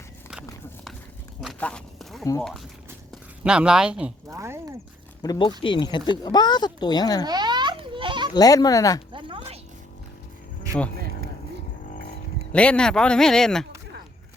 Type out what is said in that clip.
หัวตั้งบ่อน น้ำลายนี่ หลาย บ่ได้บกตี้นี่ ตึกบ้าตัวหยังนั่นน่ะ แล่นมาเลยนะ แล่นน้อย โอ้ เล่นนะ เป่าได้ไหมเล่นนะ